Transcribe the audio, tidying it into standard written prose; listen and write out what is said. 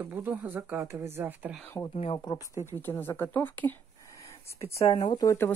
Буду закатывать завтра. Вот у меня укроп стоит, видите, на заготовке специально. Вот у этого